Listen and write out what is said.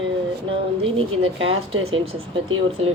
நான் வந்து இன்றைக்கி இந்த கேஸ்ட் சென்சஸ் பற்றி ஒரு சில.